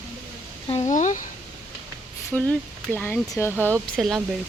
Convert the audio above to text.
Full plants, herbs ಎಲ್ಲ.